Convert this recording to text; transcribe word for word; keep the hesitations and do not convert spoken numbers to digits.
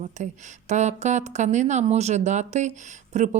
Така тканина може дати при.